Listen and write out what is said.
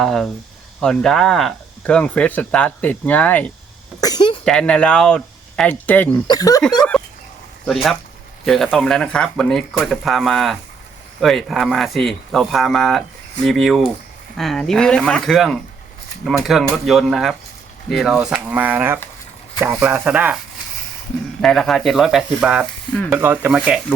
ฮอนด้าเครื่อง fresh start ติดง่าย General Engine สวัสดีครับ เจอกับต้อมแล้วนะครับ วันนี้ก็จะพามา เอ้ย พามาสิ เราพามารีวิว รีวิวเลย น้ำมันเครื่อง น้ำมันเครื่องรถยนต์นะครับ ที่เราสั่งมานะครับ จาก Lazada ในราคา 780 บาท เราจะมาแกะดู